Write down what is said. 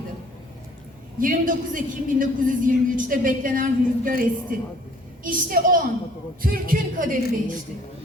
29 Ekim 1923'te beklenen rüzgar esti. İşte o an Türk'ün kaderi değişti.